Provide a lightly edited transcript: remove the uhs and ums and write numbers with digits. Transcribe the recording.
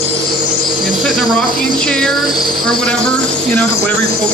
You can sit in a rocking chair or whatever, you know, whatever your